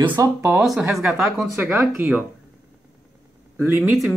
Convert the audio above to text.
Eu só posso resgatar quando chegar aqui, ó. Limite.